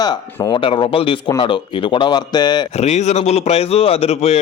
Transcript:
120 రూపాయలు తీసుకున్నాడు. ఇది కూడా వర్తే, రీజనబుల్ ప్రైస్, అదిరిపోయే.